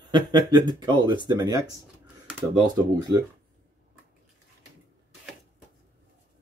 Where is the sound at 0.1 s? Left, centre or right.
Centre.